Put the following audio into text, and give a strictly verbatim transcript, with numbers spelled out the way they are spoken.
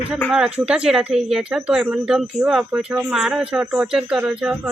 મારા છૂટાછેડા થઈ ગયા છે, તો એ મને ધમકીઓ આપો છો, મારો છો, ટોર્ચર કરો છો.